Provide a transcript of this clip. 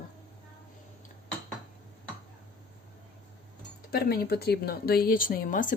Тепер мені потрібно до яєчної маси.